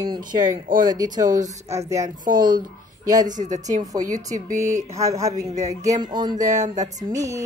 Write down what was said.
Sharing all the details as they unfold. Yeah, this is the team for UTB having their game on there. That's me.